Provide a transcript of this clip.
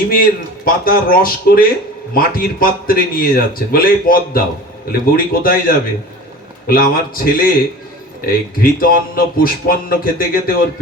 নিমের পাতার রস করে মাটির পাত্রে নিয়ে যাচ্ছেন। বলে এই পথ দাও। বলে বুড়ি কোথায় যাবে? বলে আমার ছেলে এই ঘৃত অন্ন পুষ্পন্ন খেতে খেতে ওর